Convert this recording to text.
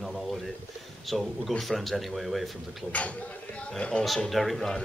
On holiday. So we're good friends anyway away from the club. Also Derek Ryder.